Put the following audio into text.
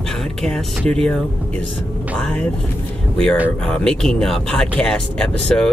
Podcast studio is live. We are making a podcast episode.